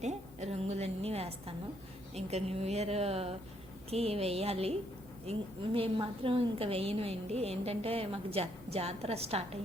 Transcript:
రంగులన్నీ వేస్తాను. ఇంకా న్యూ ఇయర్కి వేయాలి. మేము మాత్రం ఇంకా వేయనండి. ఏంటంటే మాకు జాతర స్టార్ట్.